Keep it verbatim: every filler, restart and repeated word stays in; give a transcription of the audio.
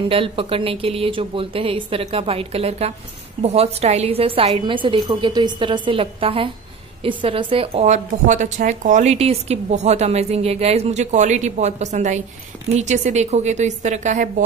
Handle पकड़ने के लिए जो बोलते हैं, इस तरह का व्हाइट कलर का, बहुत स्टाइलिश है। साइड में से देखोगे तो इस तरह से लगता है, इस तरह से, और बहुत अच्छा है। क्वालिटी इसकी बहुत अमेजिंग है गाइज, मुझे क्वालिटी बहुत पसंद आई। नीचे से देखोगे तो इस तरह का है।